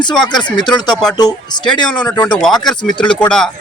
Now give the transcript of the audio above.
Walkers మిత్రులతో పాటు స్టేడియంలో ఉన్నటువంటి వాకర్స్ మిత్రులు కూడా.